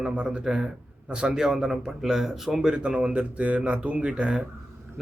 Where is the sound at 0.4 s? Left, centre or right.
Centre.